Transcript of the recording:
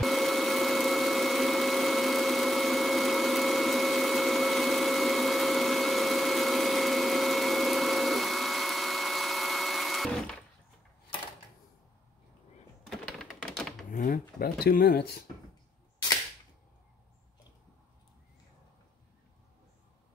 About 2 minutes.